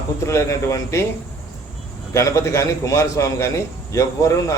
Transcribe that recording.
పుత్రులైనటువంటి గణపతి కానీ కుమారస్వామి కానీ ఎవ్వరూ నా